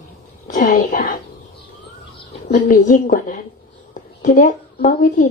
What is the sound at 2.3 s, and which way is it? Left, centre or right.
A woman's voice, left.